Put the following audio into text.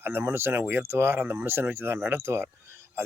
அந்த மனுஷனை உயர்த்துவார், அந்த மனுஷனை வச்சு தான் நடத்துவார்.